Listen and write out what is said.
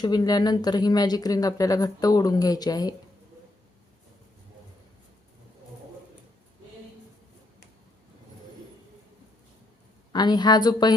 विणल्यानंतर ही magic ring आपल्याला घट्ट ओढून घ्यायची आहे. आणि हा जो